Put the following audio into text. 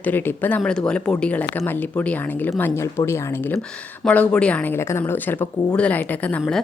ഒരു ടിപ്പ്, നമ്മളിതുപോലെ പൊടികളൊക്കെ മല്ലിപ്പൊടിയാണെങ്കിലും മഞ്ഞൾപ്പൊടിയാണെങ്കിലും മുളക് പൊടിയാണെങ്കിലൊക്കെ നമ്മൾ ചിലപ്പോൾ കൂടുതലായിട്ടൊക്കെ നമ്മൾ